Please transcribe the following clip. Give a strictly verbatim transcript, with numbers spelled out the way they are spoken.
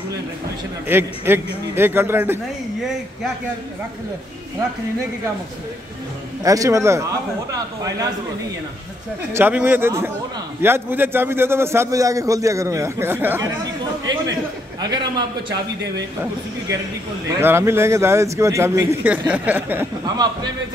एक एक एक अल्टरनेटिव। नहीं, ये क्या क्या रख रख लेने के क्या मकसद है? ऐसी मतलब आप हो ना तो बायलाज में नहीं है ना। चाबी मुझे दे दे यार, मुझे चाबी दे दो, मैं सात बजे आके खोल दिया करूँ यार। गारंटी कौन, एक मिनट, अगर हम आपको चाबी देवे तो कुर्सी की गारंटी कौन लेगा? यार हम ही लेंगे ज़ाहिर, इसके बाद चाबी होगी। हम अपने में।